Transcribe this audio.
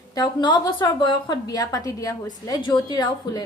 তেওঁক 9 বছৰ বয়সত বিয়া পাতি দিয়া হৈছিলে জ্যোতিৰাও ফুলে।